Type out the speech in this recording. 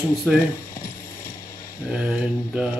There, and